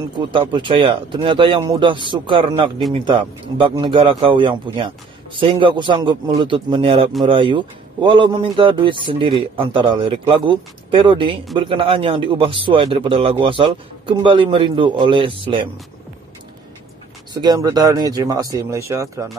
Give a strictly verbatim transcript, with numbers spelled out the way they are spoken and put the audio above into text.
Ku tak percaya, ternyata yang mudah sukar nak diminta, bak negara kau yang punya. Sehingga ku sanggup melutut meniarap merayu, walau meminta duit sendiri. Antara lirik lagu parodi berkenaan yang diubah suai daripada lagu asal Kembali Merindu oleh Slam. Sekian berita hari ini, terima kasih Malaysia kerana